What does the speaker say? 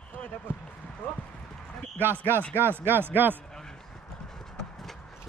Gas, gas, gas, gas, gas.